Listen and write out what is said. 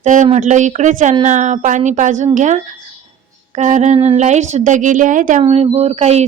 तर म्हटलं इकडेच यांना पाणी पाजून घ्या, कारण लाईटसुद्धा गेली आहे, त्यामुळे बोर काही.